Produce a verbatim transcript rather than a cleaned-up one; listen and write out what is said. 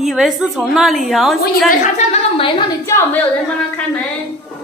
以为是从那里，然后我以为他在那个门那里叫，没有人帮他开门。